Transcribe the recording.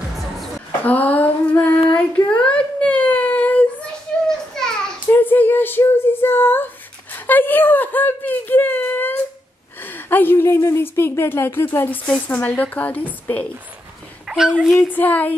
Oh my goodness! You take your shoes off. Are you a happy girl? Are you laying on this big bed like, look all the space, Mama, look all the space. Are you tired?